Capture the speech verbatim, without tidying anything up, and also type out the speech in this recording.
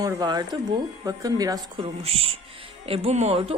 Mor vardı bu. Bakın biraz kurumuş. E, bu mordu.